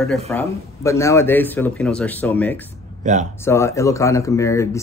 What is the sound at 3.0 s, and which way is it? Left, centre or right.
Speech, centre.